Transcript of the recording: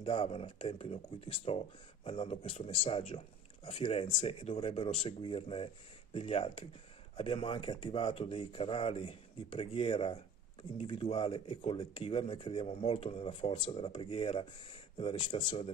Vrindavana, al tempio da cui ti sto mandando questo messaggio, a Firenze, e dovrebbero seguirne degli altri. Abbiamo anche attivato dei canali di preghiera individuale e collettiva. Noi crediamo molto nella forza della preghiera, nella recitazione del